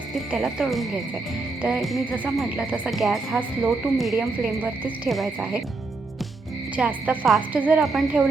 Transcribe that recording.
त्याला तळून घ्यायचं आहे. तर मी जसं म्हटलं तसं गॅस हा slow to medium फ्लेमवरतीच ठेवायचा आहे. जास्त फास्ट जर आपण ठेवलं.